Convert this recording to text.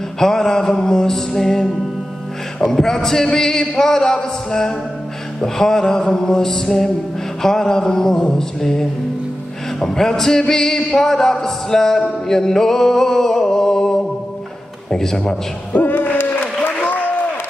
Heart of a Muslim. I'm proud to be part of Islam. The heart of a Muslim, heart of a Muslim. I'm proud to be part of Islam, you know. Thank you so much. One more!